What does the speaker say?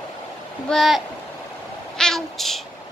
But, ouch.